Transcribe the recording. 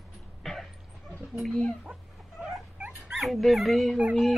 Oui. Les bébés, oui.